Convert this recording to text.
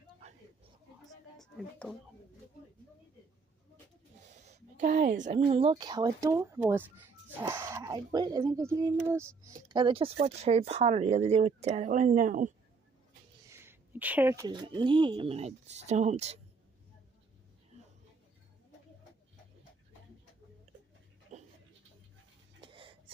Guys, I mean, look how adorable is Hagrid, I think his name is. Guys, I just watched Harry Potter the other day with Dad. I want to know the character's name, and I just don't.